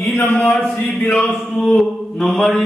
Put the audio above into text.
C number, C belongs to number.